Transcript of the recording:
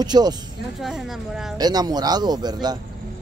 Muchos. Muchos enamorados. Enamorados, ¿verdad? Sí.